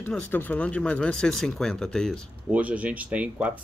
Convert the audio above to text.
Nós estamos falando de mais ou menos 150 ATIs. Hoje a gente tem